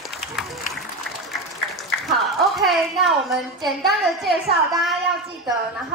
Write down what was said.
好，OK，那我们简单的介绍，大家要记得，然后。